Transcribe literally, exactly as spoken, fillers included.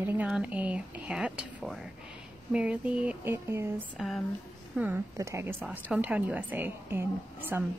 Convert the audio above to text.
Knitting on a hat for Marilee. It is, um, hmm, the tag is lost, Hometown U S A in some